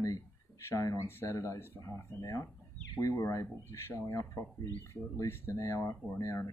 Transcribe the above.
Only shown on Saturdays for half an hour. We were able to show our property for at least an hour or an hour and a